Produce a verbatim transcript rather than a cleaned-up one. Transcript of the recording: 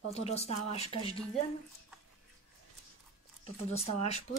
Toto dostáváš každý den. Toto dostáváš plus.